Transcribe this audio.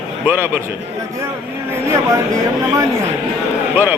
બરાબર છે. એટલે જે નિર્ણય લે પાર્ટી એમને માનીએ. બરાબર.